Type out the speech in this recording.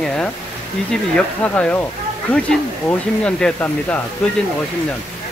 이 집이 역사가요, 거진 50년 됐답니다. 거진 50년.